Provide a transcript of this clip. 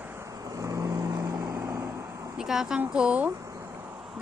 Ni kakang ko.